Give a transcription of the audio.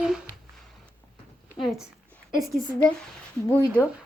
Evet. Eskisi de buydu.